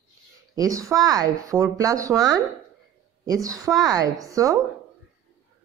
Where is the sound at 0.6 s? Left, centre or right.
Centre.